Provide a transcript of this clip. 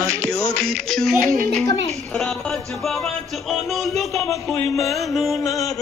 Tell me in the comment.